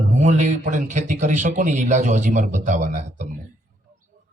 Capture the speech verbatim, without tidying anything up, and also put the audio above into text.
ન લેવી પડે ને ખેતી કરી શકો ને, એ ઈલાજો હજી મારે બતાવવાના છે તમને.